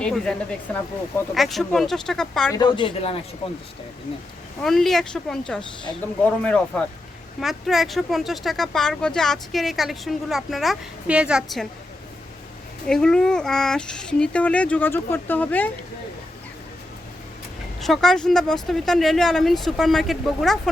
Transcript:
এই ডিজাইনটা দেখছেন আপু কত? 150 টাকা পার। এটাও দিয়ে দিলাম 150 টাকা দিয়ে। অনলি 150। একদম গরমের অফার। মাত্র 150 টাকা পার গজে আজকের এই কালেকশনগুলো আপনারা পেয়ে যাচ্ছেন। এগুলো নিতে হলে যোগাযোগ করতে হবে সকাল সন্ধ্যা বস্ত্রবিতান, রেলওয়ে আলামিন super market, Bogura.